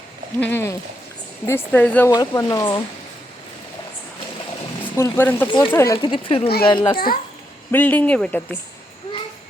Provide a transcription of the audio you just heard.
दिसतंय जवळ, पण स्कूलपर्यंत पोहोचायला किती फिरून जायला लागतं. बिल्डिंग आहे बेटा ती.